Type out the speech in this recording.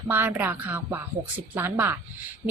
บ้านราคากว่า 60 ล้านบาท